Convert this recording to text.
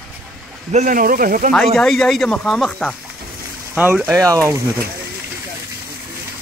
دلته نو ورکه حکم. هایدا هایدا هایدا مخامخ ته. ها، ایا واوز نه.